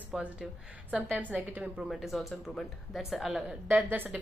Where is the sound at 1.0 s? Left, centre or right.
Right.